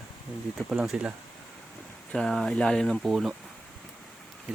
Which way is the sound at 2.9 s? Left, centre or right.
Centre.